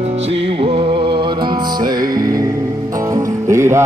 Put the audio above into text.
She wouldn't say. Did I?